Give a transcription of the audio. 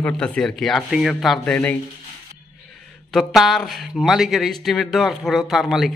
করতেছি আর কি, আর্থিংয়ের তার দেয় নাই। তো তার মালিকের এস্টিমেট দেওয়ার পরেও তার মালিক।